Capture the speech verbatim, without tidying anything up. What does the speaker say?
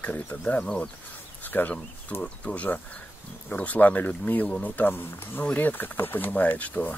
Открыто, да, ну вот, скажем, ту, ту же Руслана Людмилу, ну там, ну редко кто понимает, что.